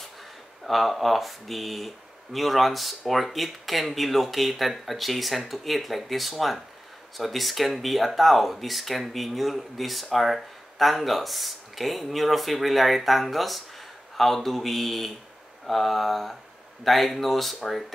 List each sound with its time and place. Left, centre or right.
0.7 s speech: centre